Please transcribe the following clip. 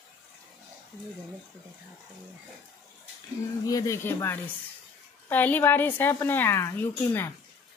ये देखिए बारिश, पहली बारिश है अपने यहाँ यूपी में।